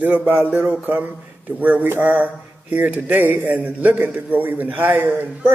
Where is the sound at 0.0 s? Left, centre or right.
Right.